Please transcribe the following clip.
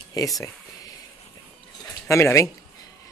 Eso es. Dámela, ven.